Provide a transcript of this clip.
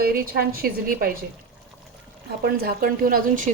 कैरी छान शिजली पाहिजे. आपण झाकण ठेवून अजून.